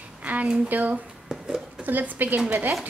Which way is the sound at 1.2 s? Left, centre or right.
Centre.